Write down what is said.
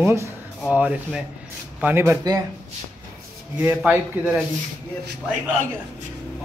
और इसमें पानी भरते हैं। ये पाइप किधर है जी? ये पाइप आ गया।